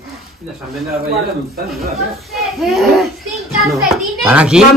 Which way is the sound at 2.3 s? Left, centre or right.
Centre.